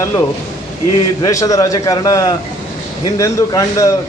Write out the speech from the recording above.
ಈ ದ್ವೇಷದ ರಾಜಕಾರಣ ಹಿಂದೆಂದೂ.